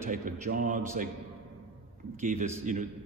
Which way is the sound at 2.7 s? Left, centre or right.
Right.